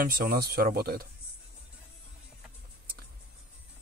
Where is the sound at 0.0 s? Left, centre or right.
Right.